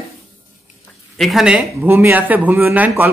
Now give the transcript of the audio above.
এখানে ভূমি আছে, ভূমি উন্নয়ন, কল।